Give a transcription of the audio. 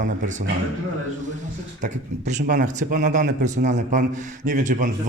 Dane personalne. Ale tu należy właśnie Tak, proszę pana, chcę pana dane personalne. Pan, nie wiem, czy pan w